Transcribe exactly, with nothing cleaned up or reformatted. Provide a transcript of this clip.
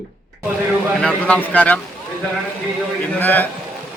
എല്ലാവർക്കും നമസ്കാരം. ഇന്ന്.